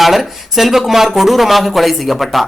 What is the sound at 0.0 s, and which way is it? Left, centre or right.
A man's voice, centre.